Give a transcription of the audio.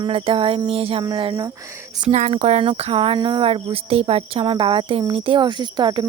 সামলাতে হয়, মেয়ে সামলানো, স্নান করানো, খাওয়ানো, আর বুঝতেই পারছো আমার বাবা তো এমনিতেই অসুস্থ।